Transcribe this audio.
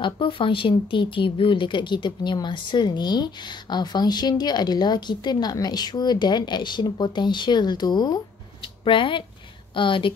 Apa function T-tubule dekat kita punya muscle ni? Function dia adalah kita nak make sure that action potential tu spread.